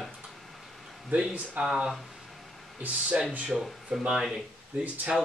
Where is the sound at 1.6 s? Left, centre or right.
Centre.